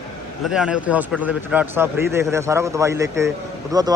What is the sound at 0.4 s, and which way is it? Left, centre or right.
A man's voice, centre.